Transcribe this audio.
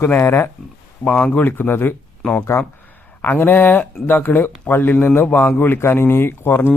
നേരെ ബാങ്ക് വിളിക്കുന്നത് നോക്കാം. അങ്ങനെ ഇതാക്കണ് പള്ളിയിൽ നിന്ന് ബാങ്ക് വിളിക്കാൻ ഇനി കുറഞ്ഞ.